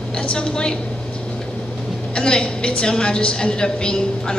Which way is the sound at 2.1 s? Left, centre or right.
Left.